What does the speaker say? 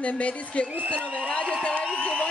Medijske ustanove Radio Televizije.